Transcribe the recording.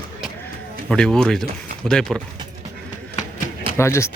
ನೋಡಿ, ಊರು ಇದು ಉದಯಪುರ, ರಾಜಸ್ಥಾನ.